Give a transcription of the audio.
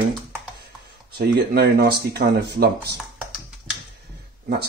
So you get no nasty kind of lumps. And that's